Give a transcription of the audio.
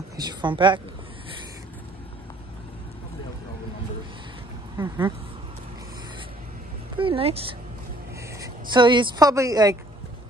Here's your phone back. Pretty nice. So it's probably like